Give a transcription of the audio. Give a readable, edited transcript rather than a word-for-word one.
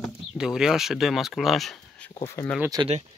De uriașe, doi masculași și cu o femeluță de.